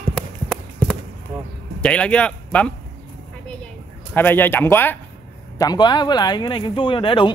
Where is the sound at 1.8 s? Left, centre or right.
Centre.